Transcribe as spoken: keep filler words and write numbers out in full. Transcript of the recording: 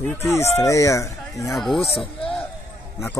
Que estreia em agosto na